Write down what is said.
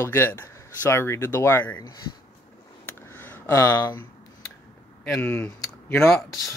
Good. So I redid the wiring. And you're not